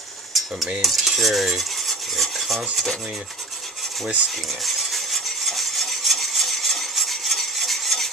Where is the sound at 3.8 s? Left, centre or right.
Centre.